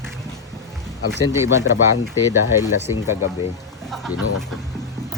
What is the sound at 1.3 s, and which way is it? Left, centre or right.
Speech, centre.